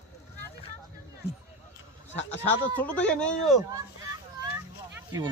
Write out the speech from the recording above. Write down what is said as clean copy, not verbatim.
সাত ছোট থেকে নেই ও। কি?